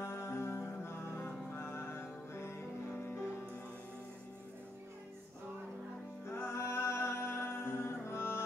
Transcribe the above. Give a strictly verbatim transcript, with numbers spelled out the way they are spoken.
I'm on my way. I'm